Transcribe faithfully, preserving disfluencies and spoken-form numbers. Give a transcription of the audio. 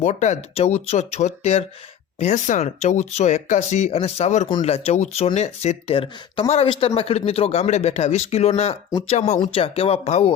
બોટાદ ચૌદસો છોતેર, ભેંસાણ ચૌદસો એકાસી અને સાવરકુંડલા ચૌદસો ને સિત્તેર. તમારા વિસ્તારમાં ખેડૂત મિત્રો, ગામડે બેઠા વીસ કિલોના ઊંચામાં ઊંચા કેવા ભાવો?